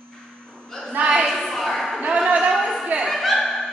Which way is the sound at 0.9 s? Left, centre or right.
Right.